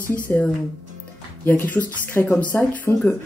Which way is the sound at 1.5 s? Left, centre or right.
Left.